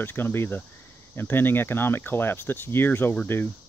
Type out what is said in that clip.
It's going to be the impending economic collapse that's years overdue.